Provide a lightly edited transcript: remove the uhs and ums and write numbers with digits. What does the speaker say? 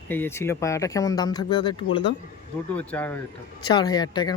এই যে ছিল পায়রাটা, কেমন দাম থাকবে দাদা একটু বলে দাও। দুটো 4000 টাকা। 4000 টাকার।